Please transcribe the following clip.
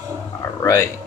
Alright.